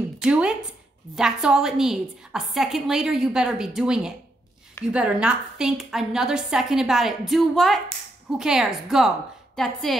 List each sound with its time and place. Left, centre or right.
0.2 s a woman's voice: centre